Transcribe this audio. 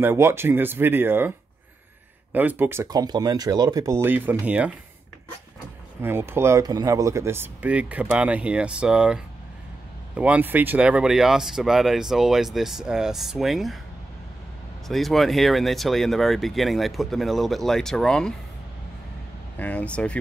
They're watching this video. Those books are complimentary. A lot of people leave them here. And we'll pull open and have a look at this big cabana here. So the one feature that everybody asks about is always this swing. So these weren't here in Italy in the very beginning. They put them in a little bit later on. And so if you